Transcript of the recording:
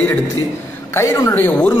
எடுத்து கயிறுனுடைய ஒரு